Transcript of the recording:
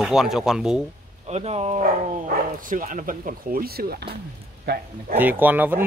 Con cho con bú. Nó sữa nó vẫn còn khối sữa. Kệ này. Thì con nó vẫn.